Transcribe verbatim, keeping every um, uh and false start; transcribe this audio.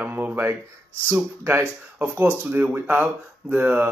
Morbike soup, guys. Of course, today we have the